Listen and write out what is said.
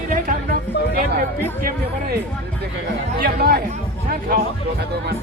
ได้ทำนะเกมเดียวปิดเกมเดียวก็ได้ เรียบร้อยงานเขา ตัวใครตัวมัน.